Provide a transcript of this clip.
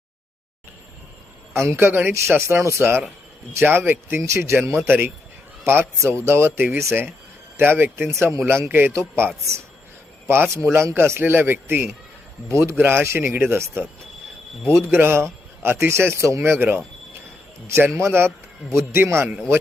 अंकगणित शास्त्रानुसार ज्या व्यक्तींची जन्मतारीख 5, 14 व 23 आहे, त्या व्यक्तींचा मुलांक येतो 5. 5 मुलांक असलेल्या व्यक्ती बुध ग्रहाशी निगडीत असतात. बुध ग्रह अतिशय सौम्य ग्रह, जन्मजात बुद्धिमान व